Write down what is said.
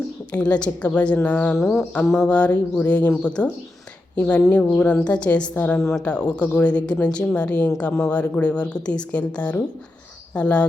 ఇలా చెక్క భజనను అమ్మవారి ఊరేగింపుతో ఇవన్నీ ఊరంతా చేస్తారనమాట. ఒక గుడి దగ్గర నుంచి మరి ఇంకా అమ్మవారి గుడి వరకు తీసుకెళ్తారు. అలా.